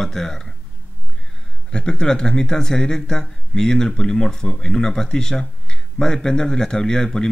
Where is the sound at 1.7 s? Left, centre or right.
Left.